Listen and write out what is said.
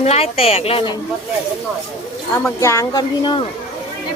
ลายแตกแล้วนี่ เอาหมากยางก่อนพี่น้อง